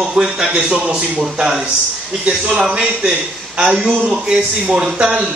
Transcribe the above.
Cuenta que somos inmortales y que solamente hay uno que es inmortal.